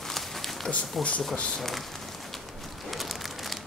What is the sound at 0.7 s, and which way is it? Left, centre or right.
Speech, left.